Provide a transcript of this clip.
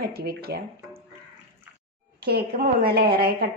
മാറ്റി വെക്കാം. Cake 3 ലെയറായി cut.